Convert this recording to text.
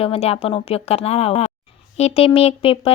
मध्ये आपण उपयोग करणार आहोत. इथे मी एक पेपर.